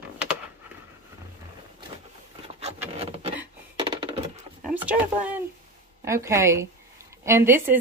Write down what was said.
I'm struggling. Okay. And this is